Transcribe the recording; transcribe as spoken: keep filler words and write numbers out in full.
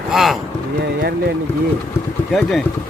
ஆ. ஏ- ஏறலையா இன்னைக்கு? கேட்டேன்.